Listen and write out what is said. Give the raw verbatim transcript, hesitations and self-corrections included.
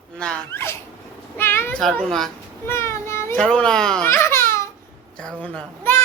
না, ছাড়বো না, ছাড়বো না, ছাড়বো না।